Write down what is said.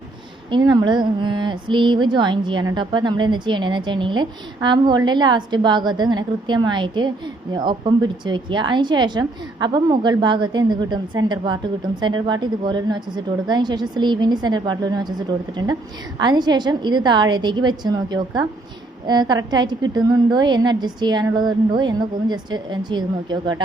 ഇനി നമ്മൾ sleeve join ചെയ്യണം കേട്ടോ. അപ്പോൾ നമ്മൾ എന്ത് ചെയ്യണമെന്ന് വെച്ചിട്ടുണ്ടെങ്കിൽ ആം ഹോളിന്റെ ലാസ്റ്റ് ഭാഗത്ത് ഇങ്ങനെ കൃത്യമായിട്ട് ഒപ്പം പിടിച്ച് വെക്കുക. അതിനുശേഷം അപ്പം മുകൾ ഭാഗത്ത് എന്ത് കിട്ടും? സെൻറ്റർ പാർട്ട് കിട്ടും. സെൻറ്റർ പാർട്ട് ഇതുപോലെ ഒരു നോച്ചസ് ഇട്ട് കൊടുക്കുക. അതിനുശേഷം സ്ലീവിന്റെ സെൻറ്റർ പാർട്ടിൽ ഒരു നോച്ചസ് ഇട്ട് കൊടുത്തിട്ടുണ്ട്. അതിനുശേഷം ഇത് താഴത്തേക്ക് വെച്ച് നോക്കി നോക്കുക. കറക്റ്റായിട്ട് കിട്ടുന്നുണ്ടോ എന്ന്, അഡ്ജസ്റ്റ് ചെയ്യാനുള്ളതുണ്ടോ എന്നൊക്കെ ഒന്ന് ജസ്റ്റ് ചെയ്ത് നോക്കി നോക്കുക കേട്ടോ.